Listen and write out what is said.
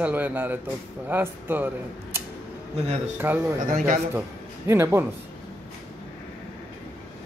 Άλλο ένα ρε το. Άστο ρε. Δεν έδωσε. Καλό είναι και αυτό. Είναι μπόνους.